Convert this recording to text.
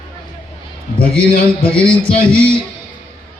भगिनींचाही.